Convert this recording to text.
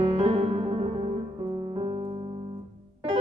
(no speech)